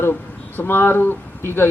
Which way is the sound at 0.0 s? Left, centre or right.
Left.